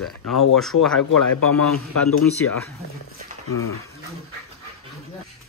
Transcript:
然后我叔还过来帮忙搬东西啊，。